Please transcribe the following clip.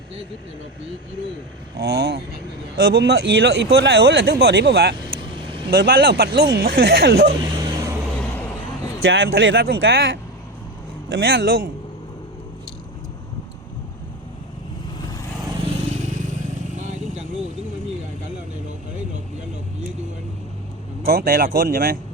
ใหญ่สุดในรอบปีกิโล อ๋อ เออผมมาอีโลอีโพดไล่โอ้เลยถึงพอดีผมว่า เบิดบ้านเราปัดลุง ลุง จ่ายมันทะเลสาบสงขลา แต่ไม่อันลง มาถึงจังโลถึงมันมีการเราในโลกอะไรโลกเปียโลกปีดู ของแต่ละคนใช่ไหม